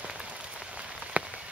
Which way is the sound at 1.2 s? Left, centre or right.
Right.